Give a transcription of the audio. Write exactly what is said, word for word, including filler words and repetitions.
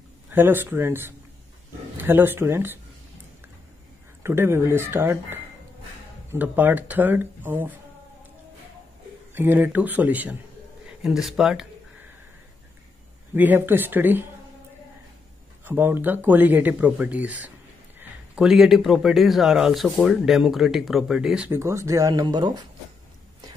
Hello students, hello students. Today we will start the part third of unit two solution. In this part we have to study about the colligative properties. Colligative properties are also called democratic properties because they are number of